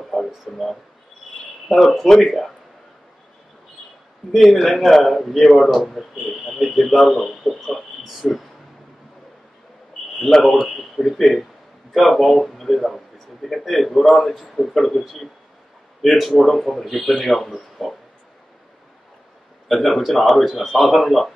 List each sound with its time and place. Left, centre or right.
0.0 s a sound: centre
1.7 s speech: centre
4.3 s speech: centre
10.1 s speech: centre
19.7 s speech: centre